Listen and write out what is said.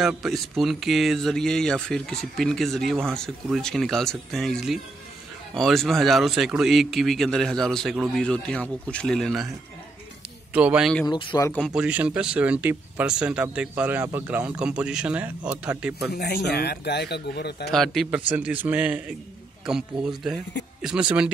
आप स्पून के ज़रिए या फिर किसी पिन के ज़रिए वहाँ से कुरेद के निकाल सकते हैं ईजिली। और इसमें हज़ारों सैकड़ों, एक कीवी के अंदर हज़ारों सैकड़ों बीज होती हैं, आपको कुछ ले लेना है। तो अब आएंगे हम लोग सॉइल कंपोजिशन पे। 70% आप देख पा रहे हो यहाँ पर ग्राउंड कंपोजिशन है और 30% नहीं यार, गाय का गोबर होता है, 30% इसमें कंपोज्ड है। इसमें 70।